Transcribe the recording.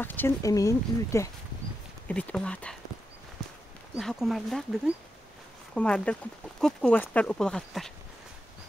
Эмиийин үүтэ эбит ол аата. Наһаа кумаардаах бүгүн. Кумаардар куп-кугастар, упулаҕаттар.